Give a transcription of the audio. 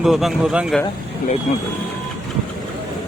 ಹೋದಂಗ ಹೋದಂಗ ಐತಿ ನೋಡ್ರಿ.